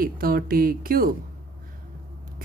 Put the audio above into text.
30 cube.